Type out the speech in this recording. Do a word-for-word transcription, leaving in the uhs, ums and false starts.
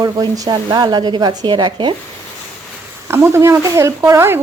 করবো ইনশাআল্লাহ, আল্লাহ যদি বাঁচিয়ে রাখে। আম্মু, তুমি আমাকে হেল্প করো।